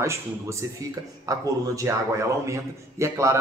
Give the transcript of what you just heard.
Mais fundo você fica, a coluna de água ela aumenta e, é claro,